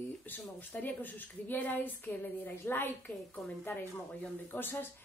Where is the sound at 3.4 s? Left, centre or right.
Centre.